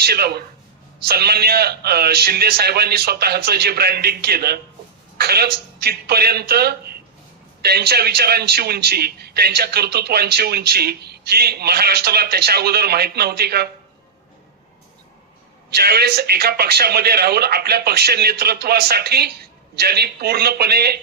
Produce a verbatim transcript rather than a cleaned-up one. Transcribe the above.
लावून सन्मान्य अ, शिंदे साहेबांनी स्वतःच जे ब्रँडिंग केलं, खरंच तिथपर्यंत त्यांच्या विचारांची उंची, त्यांच्या कर्तृत्वांची उंची ही महाराष्ट्राला त्याच्या अगोदर माहित नव्हती का? ज्यावेळेस एका पक्षामध्ये राहून आपल्या पक्ष नेतृत्वासाठी ज्यांनी पूर्णपणे.